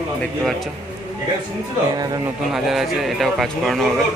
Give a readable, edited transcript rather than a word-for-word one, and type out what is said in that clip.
দেখতে পাচ্ছ। এখানে একটা নতুন হাজার আছে, এটাও কাজ করানো হবে।